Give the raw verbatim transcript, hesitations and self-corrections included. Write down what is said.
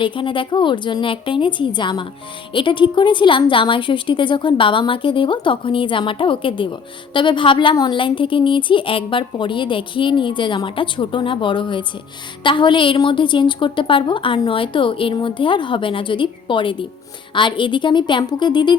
এখানে দেখো ওর জন্য একটা এনেছি জামা। এটা ঠিক করেছিলাম জামাই ষষ্ঠীতে যখন বাবা মাকে দেবো তখনই এই জামাটা ওকে দেবো। তবে ভাবলাম অনলাইন থেকে নিয়েছি, একবার পরিয়ে দেখিয়ে নিই যে জামাটা ছোট না বড় হয়েছে, তাহলে এর মধ্যে চেঞ্জ করতে পারবো, আর নয়তো এর মধ্যে আর হবে না যদি পরে দিই। আর এদিকে আমি প্যাম্পুকে দিতে।